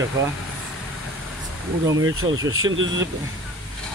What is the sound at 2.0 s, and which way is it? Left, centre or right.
Speech, right.